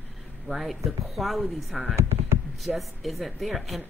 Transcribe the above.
right? The quality time just isn't there. And